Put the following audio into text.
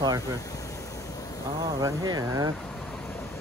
Park. Oh, right here, huh?